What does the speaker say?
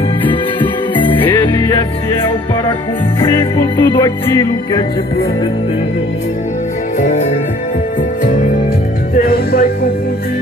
Ele é fiel para cumprir com tudo aquilo que te prometeu. Deus vai confundir.